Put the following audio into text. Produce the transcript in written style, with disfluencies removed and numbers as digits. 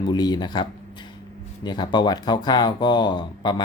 บุรีนะครับ เนี่ยครับประวัติคร่าวๆก็ประมาณ